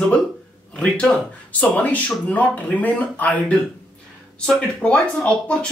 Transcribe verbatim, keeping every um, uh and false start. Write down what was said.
Return. So money should not remain idle. So it provides an opportunity.